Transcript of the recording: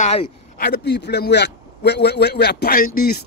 Are the people them where point these.